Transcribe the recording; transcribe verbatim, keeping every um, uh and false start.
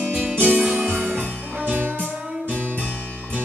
(no speech)